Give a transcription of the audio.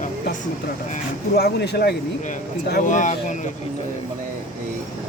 তাপমাত্রাটা মানে পুরো আগুন এসে লাগেনি, কিন্তু আগুন যখন মানে এই।